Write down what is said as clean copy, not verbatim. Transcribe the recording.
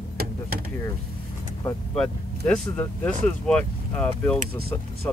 And disappears. But this is what builds the